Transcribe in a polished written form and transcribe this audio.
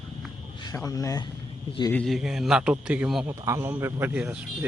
সামনে যে এই যে নাটোর থেকে মোহাম্মদ আলম ব্যাপারী আসবে।